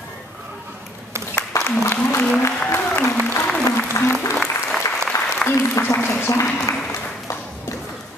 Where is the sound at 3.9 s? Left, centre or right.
Left.